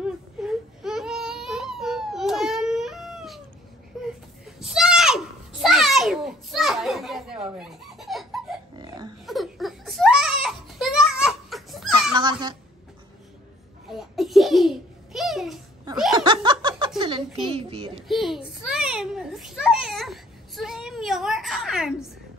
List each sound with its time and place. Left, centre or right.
0.0 s baby cry: centre
3.9 s a sound: centre
7.4 s chicken: centre
8.7 s a sound: centre
9.2 s baby cry: centre
11.9 s dog: centre
13.8 s babbling: centre
16.2 s laughter: centre
17.5 s a sound: centre
18.0 s children playing: centre